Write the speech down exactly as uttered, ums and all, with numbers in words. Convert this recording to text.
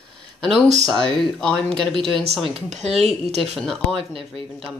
And also, I'm gonna be doing something completely different that I've never even done.